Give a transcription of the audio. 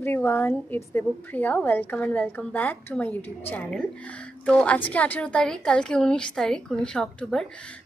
Everyone, it's Debapriya. Welcome and welcome back to my YouTube channel. তো আজকে 18 তারিখ, কালকে 19 তারিখ, 19 অক্টোবর।